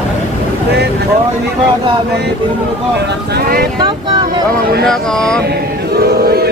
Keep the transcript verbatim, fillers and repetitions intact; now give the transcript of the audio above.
Oh ini kok ada mau ini dulu kok. Sama Bunda kok.